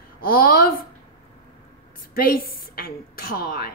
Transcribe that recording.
of space and time.